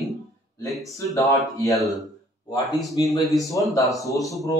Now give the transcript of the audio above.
Lex.L. What is mean by this one? The source